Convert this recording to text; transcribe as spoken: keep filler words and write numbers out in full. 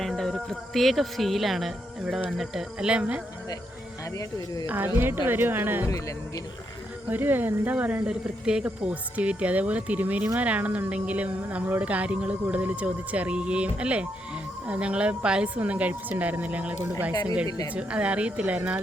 പറയണ്ട, ഒരു പ്രത്യേക ഫീലാണ് ഇവിടെ വന്നിട്ട്, അല്ലേ അമ്മ? അതെ, ആദ്യമായിട്ട് വരുവാ. ആദ്യമായിട്ട് വരുവാണ്. ദൂരമില്ല എങ്കിലും. ഒരു എന്താ പറയണ്ട, ഒരു പ്രത്യേക പോസിറ്റിവിറ്റി. അതേപോലെ തിരുമേനിമാരാണെന്നുണ്ടെങ്കിലും നമ്മളോട് കാര്യങ്ങൾ കൂടുതൽ ചോദിച്ചറിയുകയും, അല്ലേ? ഞങ്ങളെ പായസമൊന്നും കഴിപ്പിച്ചിട്ടുണ്ടായിരുന്നില്ല. ഞങ്ങളെ കൊണ്ട് പായസം കഴിപ്പിച്ചു. അത് അറിയത്തില്ലായിരുന്നു.